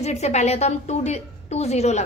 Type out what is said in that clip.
Digit से पहले तो हम 2 2 0 लगा।